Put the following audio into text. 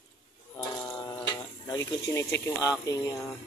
Lagi kong chinecheck yung aking